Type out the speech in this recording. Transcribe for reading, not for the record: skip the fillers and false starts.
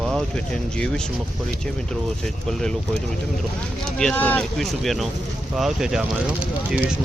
ભાવ થયો છે. અને 23 મગફળી છે મિત્રો, સહેજ પલરેલું કોતરું છે મિત્રો. 1121 રૂપિયાનો ભાવ થયો છે આ માલનો. 23.